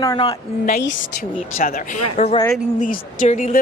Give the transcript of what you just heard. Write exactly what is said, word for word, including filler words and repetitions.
Are not nice to each other. Correct. We're writing these dirty little